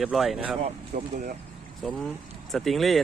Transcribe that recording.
รียบร้อยนะครับ ก็สมตัวนี้แล้ว สมสติงเล่